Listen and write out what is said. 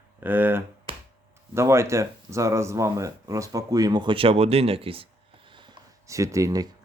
Давайте зараз з вами розпакуємо хоча б один якийсь світильник.